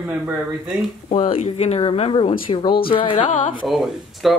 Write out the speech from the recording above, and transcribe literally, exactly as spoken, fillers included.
Remember everything. Well, you're gonna remember when she rolls right off. Oh, wait, stop.